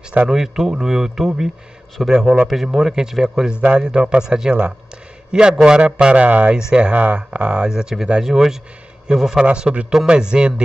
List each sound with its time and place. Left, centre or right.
0.3 s a man's voice: centre
9.5 s a man's voice: right